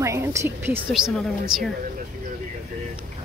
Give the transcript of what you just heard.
My antique piece, there's some other ones here.